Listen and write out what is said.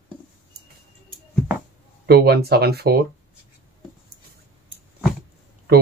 2174.